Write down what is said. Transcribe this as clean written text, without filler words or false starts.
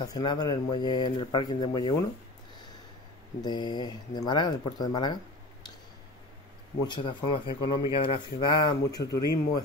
Estacionado en el muelle, en el parking de Muelle 1 de Málaga, del puerto de Málaga. Mucha transformación económica de la ciudad, mucho turismo.